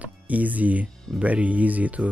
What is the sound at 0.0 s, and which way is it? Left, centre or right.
Speech, right.